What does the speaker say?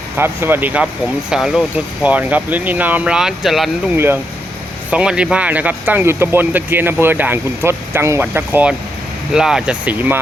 ครับสวัสดีครับ ผมสาโรจน์ทศพรครับหรือในนามร้านจรัญรุ่งเรือง 2015 นะครับ ตั้งอยู่ตำบลตะเคียนอำเภอด่านขุนทดจังหวัดนครราชสีมา